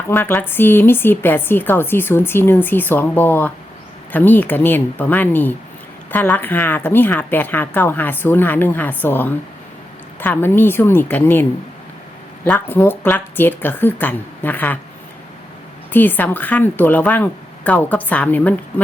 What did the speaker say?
มักหลัก4มี48 49 40 41 42บอ ถ้ามีก็เน้นประมาณนี้ ถ้าหลัก5ก็มี58 59 50 51 52ถ้ามันมีชุ่มนี่ก็เน้น หลัก6หลัก7ก็คือกันนะคะ ที่สำคัญตัวระว่าง9กับ3เนี่ยมัน